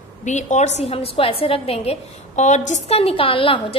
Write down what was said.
B और सी हम इसको ऐसे रख देंगे और जिसका निकालना हो।